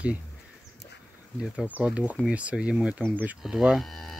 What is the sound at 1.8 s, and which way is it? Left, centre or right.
Speech, right.